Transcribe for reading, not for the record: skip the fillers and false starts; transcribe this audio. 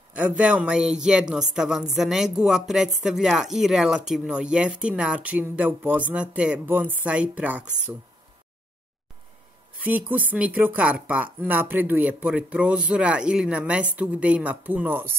Veoma je jednostavan za negu, a predstavlja i relativno jeftin način da upoznate bonsai praksu. Fikus mikrokarpa napreduje pored prozora ili na mestu gde ima puno